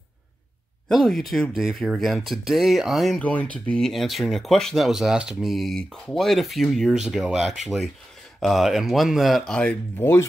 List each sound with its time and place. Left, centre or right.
0.8 s speech: centre
3.2 s speech: centre
3.8 s speech: centre
9.5 s speech: centre
9.9 s speech: left